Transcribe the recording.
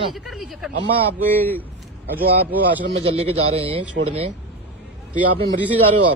कर लीजिए, कर लीजिए। अम्मा, आपको ये जो आप आश्रम में जल लेके जा रहे हैं छोड़ने, तो ये आपने मर्जी से जा रहे हो आप?